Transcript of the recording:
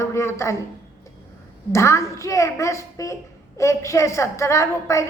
वाढवण्यात आली. धानची MSP 117 रुपये.